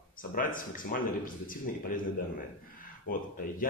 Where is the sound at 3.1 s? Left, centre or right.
Left.